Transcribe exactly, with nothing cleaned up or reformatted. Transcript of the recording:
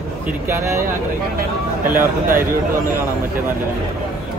ചിരിക്കാനായി ആഗ്രഹിക്കുന്ന എല്ലാവർക്കും ധൈര്യമായിട്ട് വന്ന് കാണാൻ പറ്റിയ നല്ലൊരു ചിത്രം.